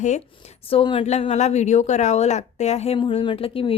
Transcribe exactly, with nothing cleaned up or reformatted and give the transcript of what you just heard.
आहे. सो म्हटलं मला व्हिडिओ करावं लागते आहे, म्हणून म्हटलं की मी.